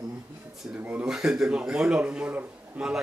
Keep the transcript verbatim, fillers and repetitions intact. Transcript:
Sidi moom damay déglu. Non, mooy loolu mooy loolu maa laaj.